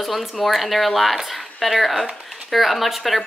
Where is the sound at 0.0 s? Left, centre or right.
Centre.